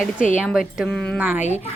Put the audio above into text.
ചെയ്യാൻ പറ്റും എന്നായി.